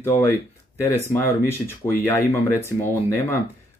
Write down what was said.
Ovaj teres major mišić koji ja imam, recimo on nema.